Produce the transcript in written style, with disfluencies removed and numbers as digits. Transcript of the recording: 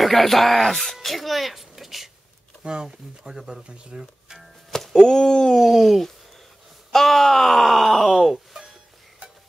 Kick his ass! Kick my ass, bitch. Well, I got better things to do. Ooh! Oh!